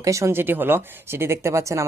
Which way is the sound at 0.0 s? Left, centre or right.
Right.